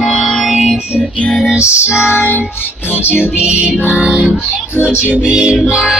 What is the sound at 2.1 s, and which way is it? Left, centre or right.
Music, left.